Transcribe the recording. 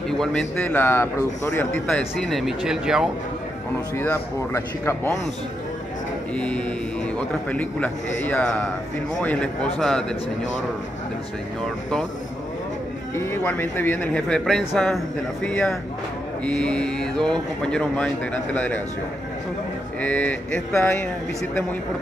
Igualmente la productora y artista de cine Michelle Yeoh, conocida por La Chica Bones y otras películas que ella filmó, y es la esposa del señor Todd. Y igualmente viene el jefe de prensa de la FIA y dos compañeros más integrantes de la delegación. Esta visita es muy importante.